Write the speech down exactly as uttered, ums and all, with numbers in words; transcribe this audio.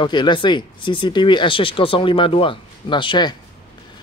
Okay, let's say C C T V S H kosong lima dua nak share.